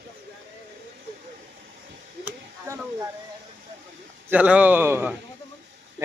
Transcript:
ચલો.